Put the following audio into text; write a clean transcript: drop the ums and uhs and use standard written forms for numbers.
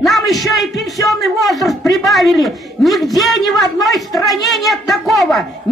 Нам еще и пенсионный возраст прибавили. Нигде, ни в одной стране нет такого.